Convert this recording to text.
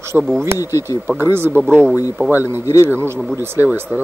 Чтобы увидеть эти погрызы бобровые и поваленные деревья, нужно будет с левой стороны.